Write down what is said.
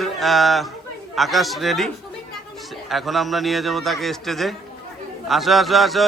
আকাশ ready, এখন আমরা নিয়ে যাব তাকে স্টেজে। আসো আসো আসো।